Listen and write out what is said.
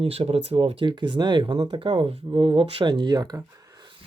Раніше працював тільки з нею, вона така взагалі ніяка.